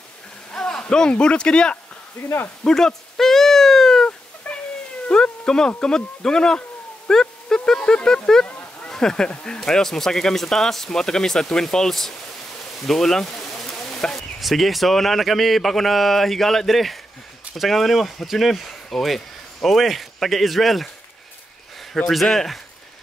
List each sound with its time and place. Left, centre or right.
0.5 s a sound: centre
1.1 s speech: centre
2.2 s speech: left
2.6 s cat: centre
4.4 s cat: left
5.8 s speech: centre
12.7 s a sound: centre
14.4 s a man's voice: centre
22.1 s speech: centre